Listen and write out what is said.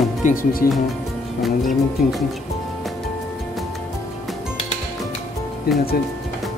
订书机哈，小南这边订书，垫在这里。